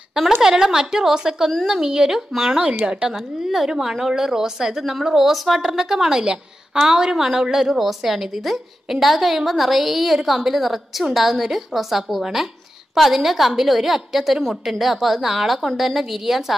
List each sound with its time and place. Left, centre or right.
0.4 s a woman's voice: centre
2.8 s a woman's voice: right
3.4 s a woman's voice: centre